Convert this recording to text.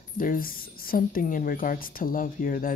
There's something in regards to love here that